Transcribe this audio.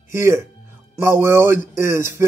Here, my world is